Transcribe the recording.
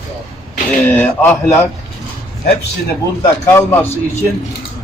Ahlak hepsini bunda kalması için.